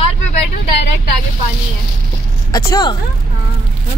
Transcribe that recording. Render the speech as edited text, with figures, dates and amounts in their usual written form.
पे बैठो, डायरेक्ट आगे पानी है। अच्छा। हाँ।